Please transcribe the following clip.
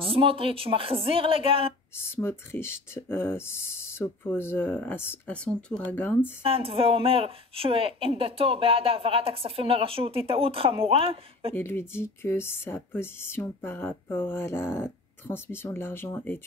סמוטריץ' מחזיר לגלנט. Smotrich s'oppose à son tour à Gantz. ואומר שעמדתו בעד העברת הכספים לרשות היא טעות חמורה. Et lui dit que sa position par rapport à la transmission de l'argent est